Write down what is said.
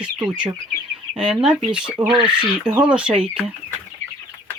Штучок на більш голошейки.